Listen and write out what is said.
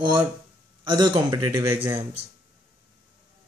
or other competitive exams.